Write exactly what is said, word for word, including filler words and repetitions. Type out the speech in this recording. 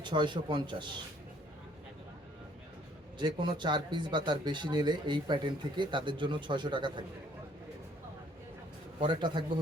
ছয়শো পঞ্চাশ। যে কোনো চার পিস বা তার বেশি নিলে এই প্যাটার্ন থেকে তাদের জন্য ছয়শো টাকা থাকবে। পরেরটা থাকবে।